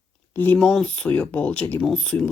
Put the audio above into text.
Limon suyu, bolca limon suyumuz.